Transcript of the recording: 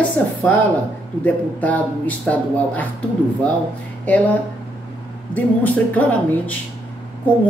Essa fala do deputado estadual Arthur do Val, ela demonstra claramente como